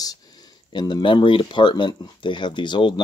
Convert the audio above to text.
In the memory department, they have these old